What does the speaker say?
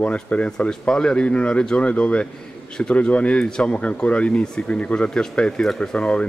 Buona esperienza alle spalle, arrivi in una regione dove il settore giovanile diciamo che è ancora all'inizio, quindi cosa ti aspetti da questa nuova avventura?